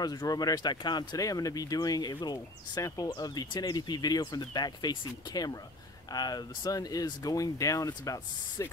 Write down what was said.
Of DroidMotoX.com. Today I'm going to be doing a little sample of the 1080p video from the back-facing camera. The sun is going down. It's about 6